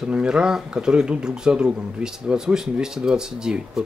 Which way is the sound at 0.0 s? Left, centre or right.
Centre.